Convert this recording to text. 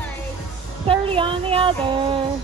30 on the other.